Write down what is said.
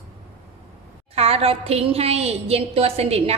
ค่ะเราทิ้งให้เย็นตัวสนิทนะ